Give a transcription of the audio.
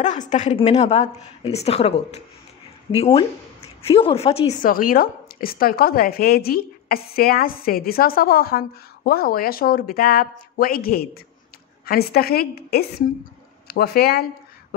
هستخرج منها بعض الاستخراجات. بيقول: في غرفته الصغيرة استيقظ فادي الساعة 6 صباحا وهو يشعر بتعب وإجهاد. هنستخرج اسم وفعل.